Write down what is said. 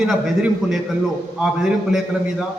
బెదిరింపు లేఖల్లో ఆ బెదిరింపు లేఖల మీద.